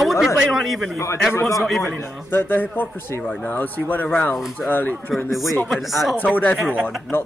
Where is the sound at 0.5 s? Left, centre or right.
Centre.